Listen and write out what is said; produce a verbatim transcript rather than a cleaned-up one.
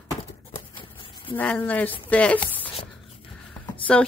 And then there's this. So